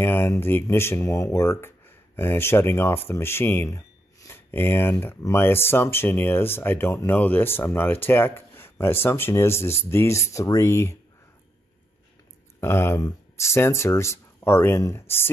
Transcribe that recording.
And the ignition won't work, shutting off the machine. And my assumption is, I don't know this, I'm not a tech, my assumption is these three sensors are in